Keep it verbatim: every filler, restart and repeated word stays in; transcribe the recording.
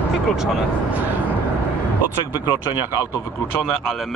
Wykluczone. Po trzech wykroczeniach auto wykluczone, ale my